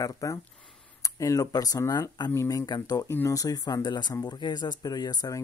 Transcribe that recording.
Carta. En lo personal, a mí me encantó y no soy fan de las hamburguesas, pero ya saben.